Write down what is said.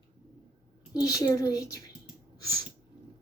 Nişe.